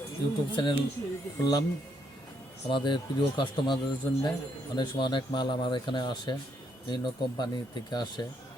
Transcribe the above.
YouTube channel খুললাম আমাদের প্রিয় কাস্টমারদের জন্য। অনেক সময় অনেক মাল আমার এখানে আসে, বিভিন্ন কোম্পানি থেকে আসে।